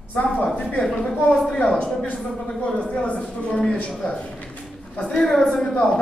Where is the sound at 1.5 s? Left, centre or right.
Left.